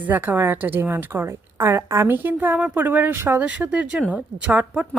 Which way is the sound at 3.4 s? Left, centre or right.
Centre.